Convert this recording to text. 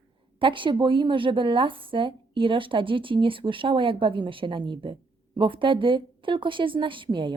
Tak się boimy, żeby Lasse i reszta dzieci nie słyszała, jak bawimy się na niby, bo wtedy tylko się z nas śmieją.